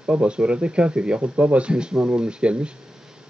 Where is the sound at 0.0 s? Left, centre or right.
Right.